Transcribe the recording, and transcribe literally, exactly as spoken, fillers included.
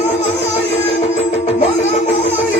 ಮಾಯೆ ಮಗಮಾಯೆ.